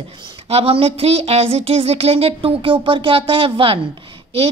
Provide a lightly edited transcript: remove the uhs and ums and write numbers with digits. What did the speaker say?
अब हमने 3 as it is लिख लेंगे, 2 के ऊपर क्या आता है 1, 8।